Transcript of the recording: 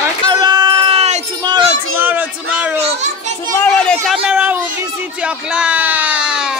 All right, tomorrow, tomorrow, tomorrow. Tomorrow the camera will visit your class.